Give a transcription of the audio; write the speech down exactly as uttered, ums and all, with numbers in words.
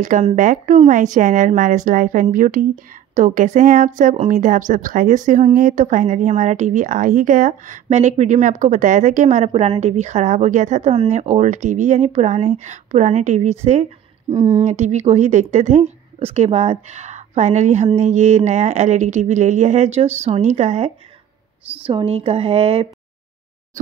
Welcome back to my channel Myra's Life and Beauty। तो कैसे हैं आप सब? उम्मीद है आप सब खैरियत से होंगे। तो फाइनली हमारा टीवी आ ही गया। मैंने एक वीडियो में आपको बताया था कि हमारा पुराना टीवी ख़राब हो गया था, तो हमने ओल्ड टीवी यानी पुराने पुराने टीवी से टीवी को ही देखते थे। उसके बाद फाइनली हमने ये नया एलईडी टीवी ले लिया है जो सोनी का है, सोनी का है।